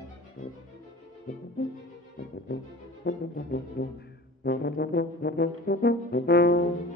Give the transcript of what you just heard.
(no speech)